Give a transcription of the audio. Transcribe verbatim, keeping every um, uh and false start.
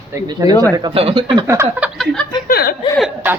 টেকনিশিয়ানের সাথে কথা বল।